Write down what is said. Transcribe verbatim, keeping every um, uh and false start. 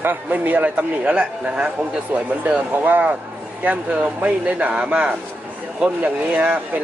อ่ะไม่มีอะไรตำหนิแล้วแหละนะฮะคงจะสวยเหมือนเดิม เพราะว่าแก้มเธอไม่ได้หนามาก คนอย่างนี้ฮะเป็น